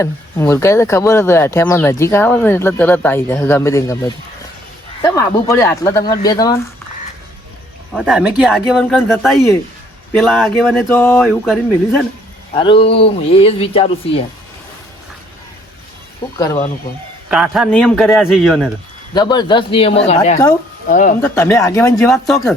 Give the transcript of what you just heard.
મુર્ગા તો ખબર હતી, આઠિયામાં નજીક આવે ને એટલે તરત આવી જાય ગમે તે ગમે તે. તમ આબુ પડ્યું આટલા તમારે બે તમારે? હવે તો અમે કે આગેવાન કરીને જતા આઈએ. પેલા આગેવાને તો એવું કરીને મેલ્યું છે ને. હારું, હું એ જ વિચારું છું યાર, શું કરવાનું પણ? કાઠા નિયમ કર્યા છે ઈયોને તો. જબરદસ્ત નિયમો કાઢ્યા. વાત કહું? હા. આમ તો તમે આગેવાન જેવા જ છો કે.